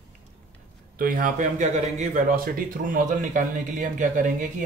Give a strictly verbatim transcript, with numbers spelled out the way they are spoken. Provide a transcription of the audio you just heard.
तो यहाँ पे हम क्या करेंगे, velocity through nozzle निकालने के लिए हम क्या करेंगे कि।